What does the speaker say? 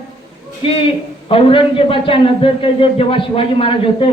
की औरंगजेबाच्या नजरकैदेत जेव्हा शिवाजी महाराज होते.